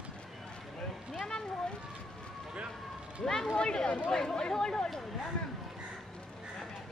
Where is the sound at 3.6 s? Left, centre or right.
Left.